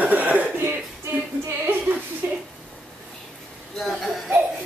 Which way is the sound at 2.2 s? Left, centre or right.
Right.